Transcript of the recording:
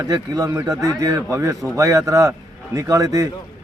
કિલોમીટરથી જે ભવ્ય શોભાયાત્રા નીકાળી હતી.